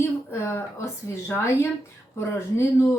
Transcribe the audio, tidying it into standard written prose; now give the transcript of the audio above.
Освіжає порожнину.